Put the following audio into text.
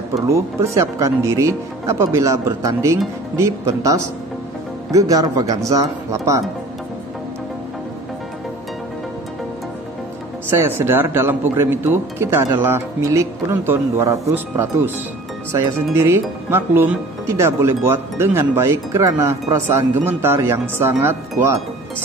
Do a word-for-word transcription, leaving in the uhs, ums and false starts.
Perlu persiapkan diri apabila bertanding di pentas Gegar Vaganza lapan. Saya sedar dalam program itu kita adalah milik penonton dua ratus peratus. Saya sendiri maklum tidak boleh buat dengan baik kerana perasaan gementar yang sangat kuat.